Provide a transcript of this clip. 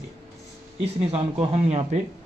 इस निशान को हम यहाँ पे।